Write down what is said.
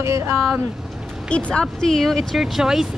It's up to you. It's your choice.